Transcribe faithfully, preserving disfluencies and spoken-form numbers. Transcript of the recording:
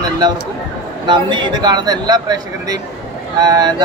എല്ലാവർക്കും നന്ദി. ഇത് കാണുന്ന എല്ലാ പ്രേക്ഷകരുടെയും ആ, എന്താ.